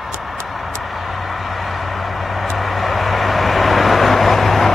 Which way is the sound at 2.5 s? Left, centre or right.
Centre.